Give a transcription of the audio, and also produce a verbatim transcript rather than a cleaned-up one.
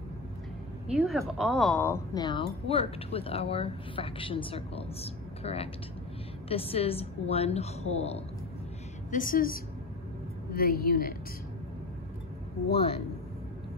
You have all now worked with our fraction circles, correct? This is one whole. This is the unit, one.